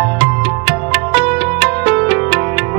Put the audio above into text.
(no speech)